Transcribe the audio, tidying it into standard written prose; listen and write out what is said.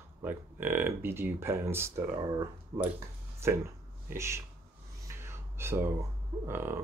Like BDU pants that are like thin-ish. So.